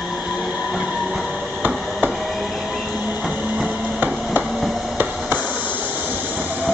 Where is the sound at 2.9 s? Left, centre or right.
Right.